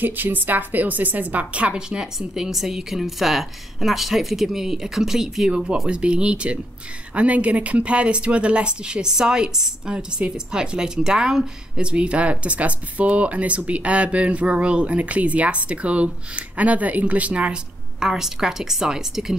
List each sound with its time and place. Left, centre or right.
0.0 s a woman's voice: right; by 5.5 s centre
5.5 s a woman's voice: centre
18.0 s a woman's voice: centre